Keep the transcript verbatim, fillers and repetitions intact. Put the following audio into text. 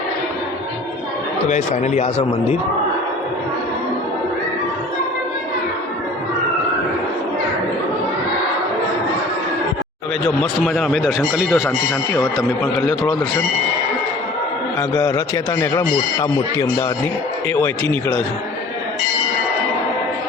તો guys, finally આ છે મંદિર. હવે જો મસ્ત મજાના અમે દર્શન કરી લીધો શાંતિ શાંતિ. હવે તમે પણ કરી લો થોડો દર્શન. આગળ રથયાત્રા નીકળે મોટા મોટી અમદાવાદની, એ ઓયથી નીકળે છે.